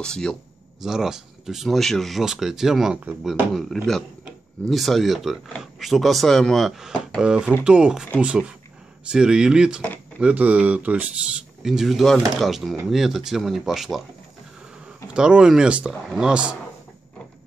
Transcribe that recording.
Съел за раз. То есть, ну, вообще жесткая тема, как бы, ну, ребят, не советую. Что касаемо фруктовых вкусов серии Elite, это, то есть, индивидуально каждому. Мне эта тема не пошла. Второе место у нас.